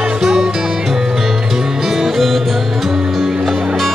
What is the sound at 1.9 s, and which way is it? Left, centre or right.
Music, centre.